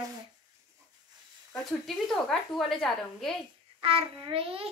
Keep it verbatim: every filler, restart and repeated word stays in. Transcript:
कल छुट्टी भी तो होगा, टू वाले जा रहे होंगे। अरे।